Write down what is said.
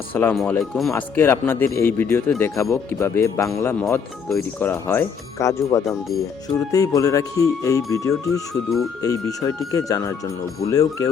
আসসালামু আলাইকুম। আজকের আপনাদের এই ভিডিওতে দেখাবো কিভাবে বাংলা মদ তৈরি করা হয় কাজু বাদাম দিয়ে। শুরুতেই বলে রাখি, এই ভিডিওটি শুধু এই বিষয়টিকে জানার জন্য, ভুলেও কেউ